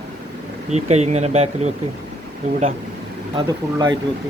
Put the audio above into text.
ഈ കൈ ഇങ്ങനെ ബാക്കിൽ വെക്ക്. ഇവിടെ അത് ഫുള്ളായിട്ട് വെക്ക്.